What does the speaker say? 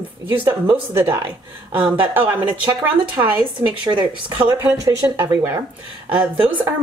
Used up most of the dye. But oh, I'm going to check around the ties to make sure there's color penetration everywhere. Those are